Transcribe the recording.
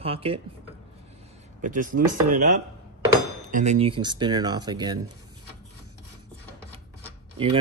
Pocket, but just loosen it up and then you can spin it off again. You're